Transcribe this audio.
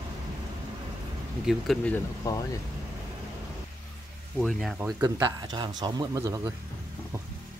Kiếm cân bây giờ nó khó nhỉ. Ui, nhà có cái cân tạ cho hàng xóm mượn mất rồi bác ơi.